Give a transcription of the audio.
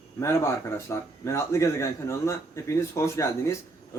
Merhaba arkadaşlar, Meraklı Gezegen kanalına hepiniz hoş geldiniz.